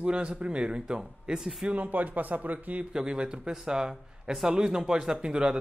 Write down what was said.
Segurança primeiro, então. Esse fio não pode passar por aqui porque alguém vai tropeçar. Essa luz não pode estar pendurada.